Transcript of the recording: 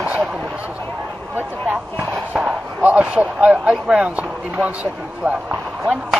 Second with the system. What's the fastest you've shot? I've shot 8 rounds in 1 second flat. 1 second.